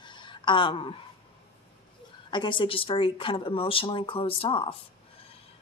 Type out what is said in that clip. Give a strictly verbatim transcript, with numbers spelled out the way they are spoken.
Um, like I said, just very kind of emotionally closed off.